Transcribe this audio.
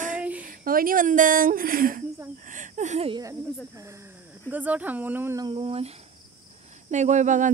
माबायदि मोनदों? बिराद मोजां। गोजौआव थांबावनो मोननांगौमोन। नै गय बागान।